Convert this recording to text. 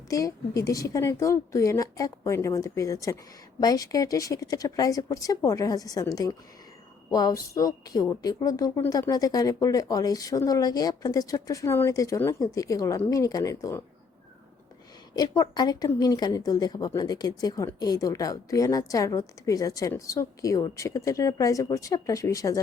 বিদেশি কানের দুল 2 আনা 1 পয়েন্টের মধ্যে পেয়ে যাচ্ছেন 22 ক্যারেটে। সেক্ষেত্রে একটা প্রাইসে পড়ছে 15,000 something. Wow, so cute. এগুলো দুল কিন্তু আপনাদের কানে পড়লে অনেক সুন্দর লাগে। আপনাদের ছোট্ট সোনামণিদের জন্য কিন্তু এগুলো মিনি কানের দুল। এরপর আরেকটা মিনি কানের দুল দেখাবো আপনাদেরকে। যখন এই দুলটা 2 আনা 4 রতিতে পেয়ে যাচ্ছেন, সো কিউট। সেক্ষেত্রে এটার প্রাইসে পড়ছে আপনার 20,000।